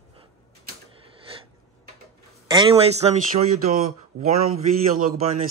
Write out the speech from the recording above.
Anyways, let me show you the WarnerMedia logo behind the